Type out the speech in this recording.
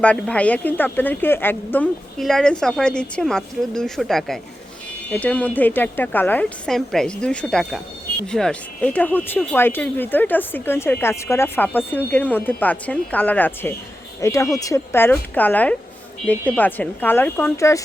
But ভাইয়া কিন্তু আপনাদেরকে একদম ক্লিয়ারেন্স অফারে দিচ্ছে মাত্র 200 টাকায়। এটার মধ্যে এটা একটা colour, same price 200 টাকা। ভিউয়ার্স, এটা হচ্ছে হোয়াইটের ভিতর, এটা সিকোয়েন্সের কাজ করা ফাপা সিল্কের মধ্যে পাচ্ছেন, কালার আছে। এটা হচ্ছে প্যারট কালার, দেখতে পাচ্ছেন কালার কন্ট্রাস্ট।